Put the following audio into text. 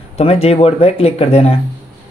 तो हमें जी बोर्ड पर क्लिक कर देना है।